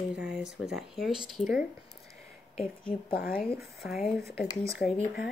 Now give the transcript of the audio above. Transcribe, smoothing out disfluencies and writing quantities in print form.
You guys was at Harris Teeter. If you buy 5 of these gravy packs,